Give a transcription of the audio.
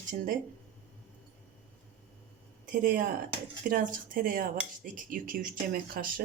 İçinde tereyağı, birazcık tereyağı var işte 2-3 yemek kaşığı.